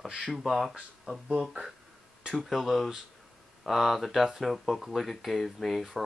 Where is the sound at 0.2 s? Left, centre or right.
Centre.